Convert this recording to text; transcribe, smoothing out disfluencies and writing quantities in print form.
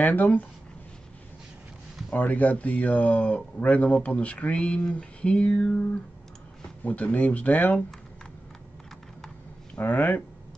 Random. Already got the random up on the screen here with the names down. All right.